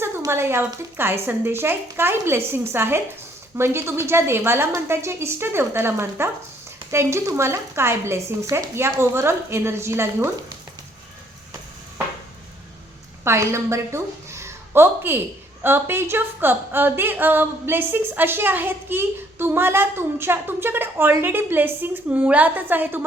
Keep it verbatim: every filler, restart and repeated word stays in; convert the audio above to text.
तुम्हाला या बाबतीत काय संदेश आहे, काय ब्लेसिंग्स आहेत? म्हणजे तुम्ही ज्या देवाला म्हणता, ज्या इष्टदेवताला मानता, त्यांची तुम्हाला काय ब्लेसिंग्स आहेत या ओव्हरऑल एनर्जीला घेऊन. Pile number two, okay. Page of Cup. They blessings असे आहेत की तुम्हाला तुमच्या तुमच्याकडे ऑलरेडी ब्लेसिंग्स मुळातच आहे. तुम्हाला.